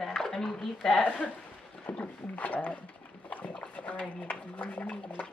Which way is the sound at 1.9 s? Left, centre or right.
Left.